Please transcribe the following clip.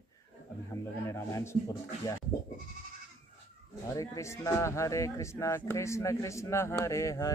अभी हम लोगों ने रामायण सुपुर्द किया है। हरे कृष्णा हरे कृष्णा कृष्ण कृष्णा हरे हरे।